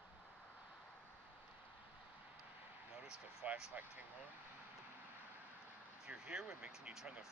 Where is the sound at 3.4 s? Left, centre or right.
Right.